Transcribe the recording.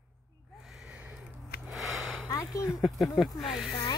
I can move my butt.